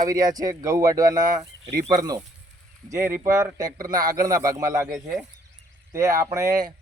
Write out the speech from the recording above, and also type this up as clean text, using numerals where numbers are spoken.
આવી રહ્યા છે ઘઉં વાઢવાના રીપરનો, જે રીપર ટ્રેક્ટરના આગળના ભાગમાં લાગે છે તે આપણે.